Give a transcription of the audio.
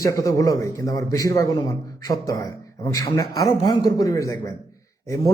চারটা তো ভুল হবে, কিন্তু আমার বেশিরভাগ অনুমান সত্য হয় এবং সামনে আরো ভয়ঙ্কর পরিবেশ দেখবেন। এই।